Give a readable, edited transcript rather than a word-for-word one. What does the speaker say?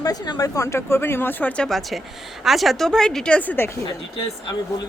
Number contact করবেন, imo WhatsApp আছে। আচ্ছা, তো ভাই ডিটেলসে দেখিয়ে দেন। ডিটেলস আমি বলে।